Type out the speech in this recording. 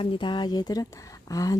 합니다. 얘들은 안.